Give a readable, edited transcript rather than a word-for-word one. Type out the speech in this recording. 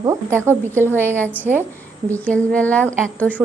দেখো বিকেল হয়ে গেছে, বিকেলবেলা এত।